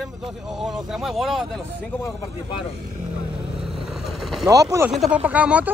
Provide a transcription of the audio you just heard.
O los queremos de bola de los 5 que participaron. No, pues 200 para cada moto.